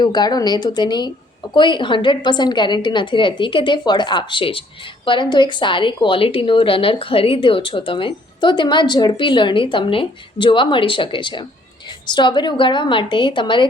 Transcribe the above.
ઉગાડો ને તો તેની કોઈ 100% ગેરંટી નથી રહેતી કે તે ફળ આપશે જ, પરંતુ એક સારી ક્વોલિટીનો રનર ખરીદો છો તમે તો તેમાં ઝડપી લણણી તમને જોવા મળી શકે છે. સ્ટ્રોબેરી ઉગાડવા માટે તમારે.